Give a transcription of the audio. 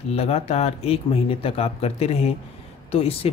लगातार एक महीने तक आप करते रहें तो इससे।